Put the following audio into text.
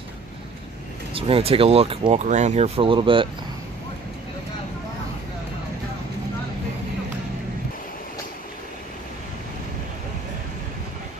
So we're going to take a look, walk around here for a little bit.